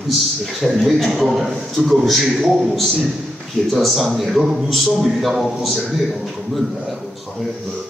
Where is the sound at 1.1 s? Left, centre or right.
Centre.